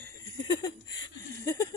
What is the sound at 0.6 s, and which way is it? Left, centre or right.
Speech, centre.